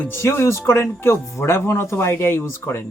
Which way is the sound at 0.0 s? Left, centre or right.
Left.